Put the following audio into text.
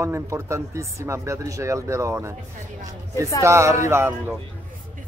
Importantissima Beatrice Calderone che sta arrivando.